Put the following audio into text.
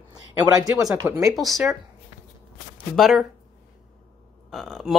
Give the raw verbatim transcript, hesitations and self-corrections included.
And what I did was I put maple syrup, butter, uh,